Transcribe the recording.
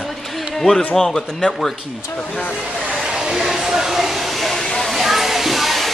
What is wrong with the network key?